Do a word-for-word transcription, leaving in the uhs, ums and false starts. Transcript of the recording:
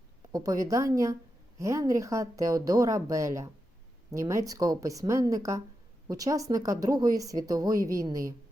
Оповідання Генріха Теодора Беля, німецького письменника, учасника Другої світової війни.